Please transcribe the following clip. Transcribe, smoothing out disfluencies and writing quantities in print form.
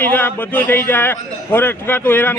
જાય, બધું થઈ જાય. ફોરેસ્ટ ખાતું હેરાન.